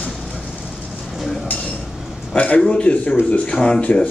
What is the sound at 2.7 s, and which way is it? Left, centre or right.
Speech, left.